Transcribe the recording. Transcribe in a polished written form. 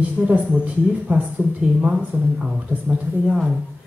Nicht nur das Motiv passt zum Thema, sondern auch das Material.